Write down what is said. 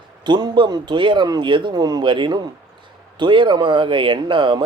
துன்பம் துயரம் எதுவும் வரினும் துயரமாக எண்ணாமல்.